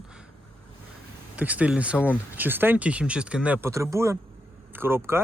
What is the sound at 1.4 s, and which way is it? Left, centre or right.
Speech, centre.